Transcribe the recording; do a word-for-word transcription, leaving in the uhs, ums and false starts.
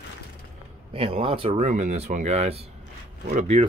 Man, lots of room in this one, guys. What a beautiful